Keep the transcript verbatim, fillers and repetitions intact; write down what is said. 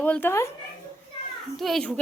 বলতে হয়, কিন্তু এই ঝুঁকে।